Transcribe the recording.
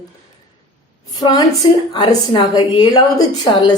பிரான்சின் அரசனாக ஏழாவது சார்லஸ்.